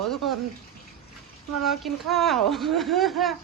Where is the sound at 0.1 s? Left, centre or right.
Centre.